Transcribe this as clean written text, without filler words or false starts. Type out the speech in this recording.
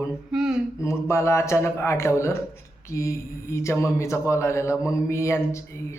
मग मला अचानक आठवलं की हिच्या मम्मीचा कॉल आलेला. मग मी.